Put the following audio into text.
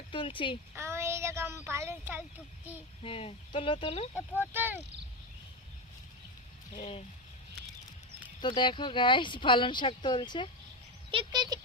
তুলছি। আমি এরকম পালং শাক তুলছি। হ্যাঁ, তোলো তোলো। পটল। হ্যাঁ, তো দেখো গাইস, পালং শাক তুলছে। ঠিক।